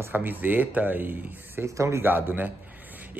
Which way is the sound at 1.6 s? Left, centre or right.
Right.